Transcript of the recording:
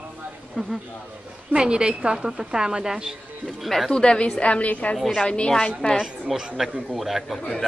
Mennyi ideig tartott a támadás? Mert tud-e emlékezni rá, hogy néhány perc? Most nekünk óráknak tűnt, de